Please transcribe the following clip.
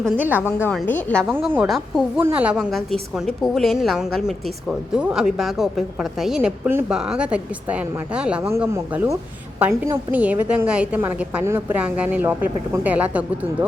ఉంటుంది లవంగం అండి. లవంగం కూడా పువ్వున్న లవంగాలు తీసుకోండి, పువ్వు లేని లవంగాలు మీరు తీసుకోవద్దు. అవి బాగా ఉపయోగపడతాయి, నొప్పుల్ని బాగా తగ్గిస్తాయి అన్నమాట. లవంగం మొగ్గలు పంటి నొప్పిని ఏ విధంగా అయితే మనకి పన్ను నొప్పి రాగానే లోపల పెట్టుకుంటే ఎలా తగ్గుతుందో.